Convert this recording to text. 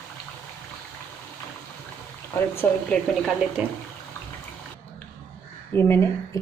और एक serving plate में निकाल लेते हैं। ये मैंने एक